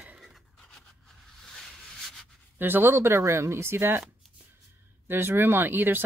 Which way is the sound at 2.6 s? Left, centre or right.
Right.